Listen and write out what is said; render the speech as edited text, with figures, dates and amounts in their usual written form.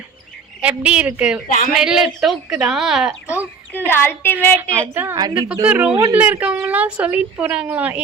எப்படி இருக்கு? ஸ்மெல்லு தூக்குதான். தூக்குது, அல்டிமேட். அதான் அந்த பக்கம் ரோட்ல இருக்கவங்க எல்லாம் சொல்லிட்டு போறாங்களாம்.